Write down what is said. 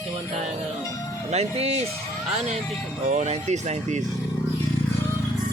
Naman tayo gano'n. 90s. Ah, 90s na ba? Oo, 90s, 90s.